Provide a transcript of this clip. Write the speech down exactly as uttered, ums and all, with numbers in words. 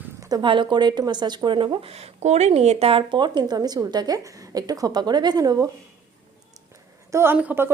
তো ভালো করে একটু ম্যাসাজ করে নেবো, করে নিয়ে তারপর কিন্তু আমি চুলটাকে একটু খোপা করে বেঁধে নেবো। তো আমি খোপা।